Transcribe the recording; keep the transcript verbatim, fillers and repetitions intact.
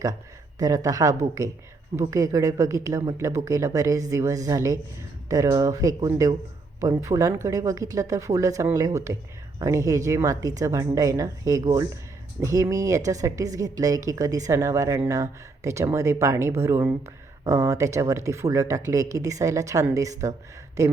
का. तर आता हा बुके, बुकेकडे बघितलं, म्हटलं बुकेला बरेच दिवस झाले तर फेकून देऊ, पण फुलांकडे बघितलं तर फुलं चांगले होते. आणि हे जे मातीचं भांडं आहे ना, हे गोल, हे मी याच्यासाठीच घेतलं आहे की कधी सणावारांना त्याच्यामध्ये पाणी भरून त्याच्यावरती फुलं टाकले की दिसायला छान दिसतं ते.